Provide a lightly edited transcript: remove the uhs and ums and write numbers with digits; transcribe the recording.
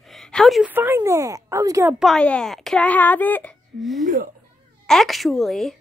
How'd you find that? I was gonna buy that. Can I have it? No. Actually.